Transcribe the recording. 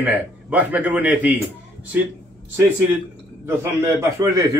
Bashkë me gruan e tij, si secili do të them me bashkëshorten e.